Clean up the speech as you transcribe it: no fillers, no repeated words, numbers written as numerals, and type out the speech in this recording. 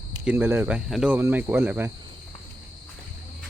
กินไปเลยไปอโดมันไม่กวนเลยไป